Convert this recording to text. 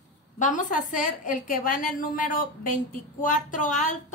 Vamos a hacer el que va en el número 24 alto.